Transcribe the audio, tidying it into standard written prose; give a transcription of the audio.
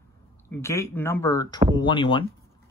Gate number 21.